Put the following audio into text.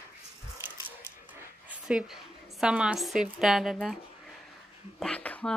Сыпь. Сама сыпь, да-да-да. Так,